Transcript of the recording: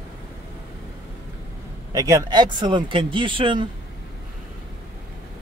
Again, excellent condition.